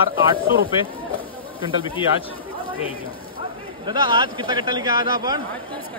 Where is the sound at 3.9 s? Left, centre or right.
Centre.